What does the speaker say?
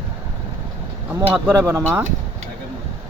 আম্মু হাত বাড়াইব না মা।